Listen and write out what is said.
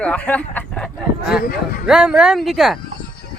Ram Ram દીકા.